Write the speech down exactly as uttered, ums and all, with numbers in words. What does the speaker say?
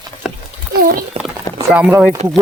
তো আমরা ভাই পুকুর।